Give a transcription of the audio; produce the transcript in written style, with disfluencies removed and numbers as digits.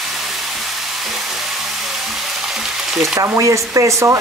Si está muy espeso,